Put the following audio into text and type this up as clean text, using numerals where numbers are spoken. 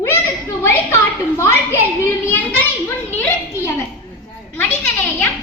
உலகுக்கு வழிகாட்டும் வாழ்வியல் விழுமியங்களை முன் நிறுத்தியவர். மனிதநேயம்.